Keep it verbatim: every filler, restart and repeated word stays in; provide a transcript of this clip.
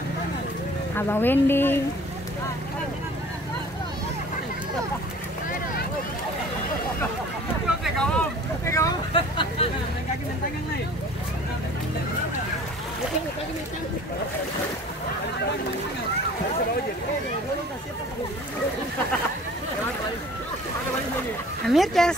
Abang Wendy. Amir Jas.